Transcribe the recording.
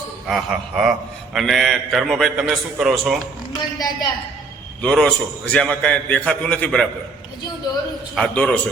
હા હા હા અને ધર્મભાઈ, તમે શું કરો છો? હનુમાન દાદા. દોરો છો? હજી આમાં કાંઈ દેખાતું નથી બરાબર. હજી હું દોરું છું. હા, દોરો છો.